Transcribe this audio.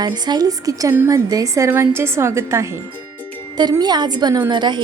सायलीज किचनमध्ये सर्वांचे स्वागत आहे. तर मी आज बनवणार आहे.